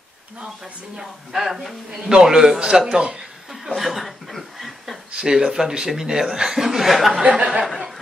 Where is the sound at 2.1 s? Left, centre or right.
Centre.